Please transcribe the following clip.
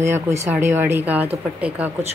या कोई साड़ी वाड़ी का, दुपट्टे का कुछ।